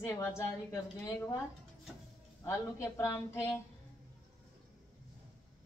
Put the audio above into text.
सेवा जारी कर दूँ एक बार। आलू के परांठे।